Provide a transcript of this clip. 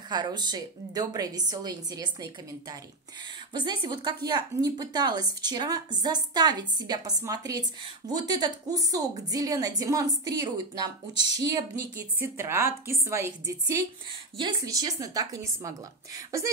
Хорошие, добрые, веселые, интересные комментарии. Вы знаете, вот как я не пыталась вчера заставить себя посмотреть вот этот кусок, где Лена демонстрирует нам учебники, тетрадки своих детей, я, если честно, так и не смогла. Вы знаете,